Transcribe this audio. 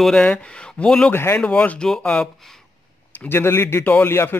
हो रहे हैं, वो लोग हैंड वॉश जो जनरली डिटॉल या फिर